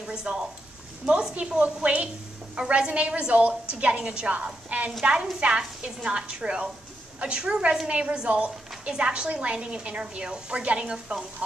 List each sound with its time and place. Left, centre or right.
0.0 s a woman's voice: centre